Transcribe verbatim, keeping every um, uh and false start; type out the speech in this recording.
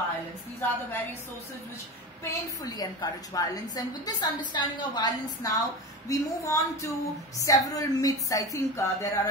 Violence. These are the various sources which painfully encourage violence. And with this understanding of violence now, we move on to several myths. I think uh, there are